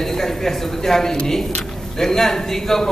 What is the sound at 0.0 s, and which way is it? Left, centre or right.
Speech, centre.